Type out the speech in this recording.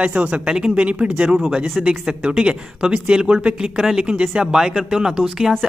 ऐसा हो सकता है, लेकिन बेनिफिट जरूर होगा, जैसे देख सकते हो, ठीक है। तो अभी सेल गोल्ड पे क्लिक करना है, लेकिन जैसे आप बाय करते हो ना तो उसके यहाँ से